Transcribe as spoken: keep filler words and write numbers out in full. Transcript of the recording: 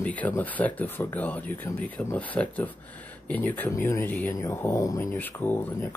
Become effective for God. You can become effective in your community, in your home, in your school, in your